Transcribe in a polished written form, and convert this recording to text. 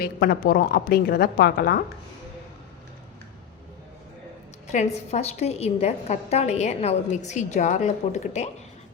Make பண்ண போகிறோம் அப்படிங்கிறத பார்க்கலாம். ஃப்ரெண்ட்ஸ், ஃபஸ்ட்டு இந்த கத்தாழையை நான் ஒரு மிக்சி ஜாரில் போட்டுக்கிட்டேன்.